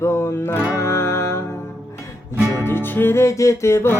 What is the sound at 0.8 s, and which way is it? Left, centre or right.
Music, left.